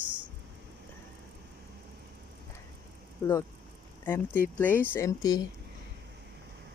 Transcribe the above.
Look, empty place, empty.